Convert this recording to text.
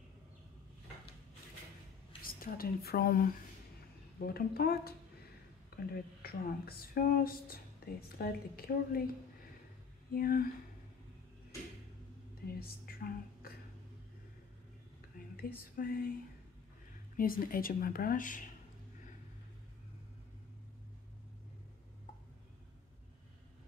Starting from bottom part, I'm going to do trunks first. They slightly curly. Yeah, there's trunk going this way. I'm using the edge of my brush.